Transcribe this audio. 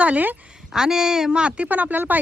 झाली आणि माती पण आपल्याला पाहिजे.